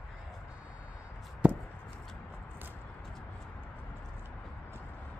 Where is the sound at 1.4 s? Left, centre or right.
Centre.